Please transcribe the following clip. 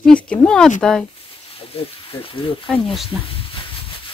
Миски, ну отдай. Отдай, пускай живет. Конечно.